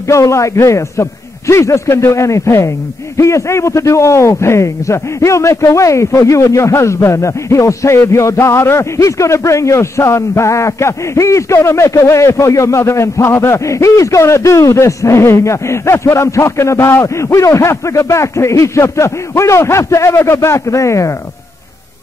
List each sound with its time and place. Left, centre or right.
0.1 s a man's voice: left
17.0 s a man's voice: left